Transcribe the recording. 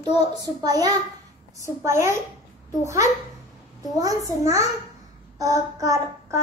Untuk supaya Tuhan senang.